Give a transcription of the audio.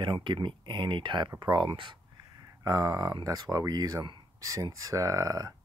They don't give me any type of problems. That's why we use them since.